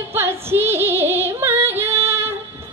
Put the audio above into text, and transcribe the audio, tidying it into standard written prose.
पछि माया।